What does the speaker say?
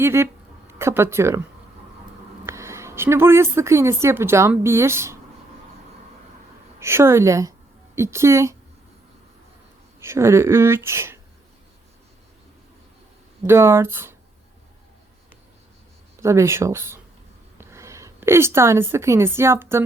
Girip kapatıyorum. Şimdi buraya sık iğnesi yapacağım. 1, şöyle 2, şöyle 3, 4, bu da 5 olsun. 5 tane sık iğnesi yaptım.